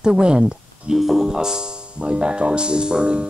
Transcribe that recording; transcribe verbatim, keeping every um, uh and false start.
The wind. You fooled us. My back arse is burning.